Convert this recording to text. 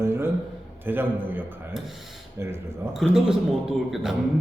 대장부 역할 예를 들어서. 그런다고 해서 뭐 또 이렇게.